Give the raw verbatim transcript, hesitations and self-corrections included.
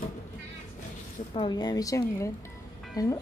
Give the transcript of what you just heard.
กระเป๋าใหญ่ไม่ใช่ของเล่นนั่น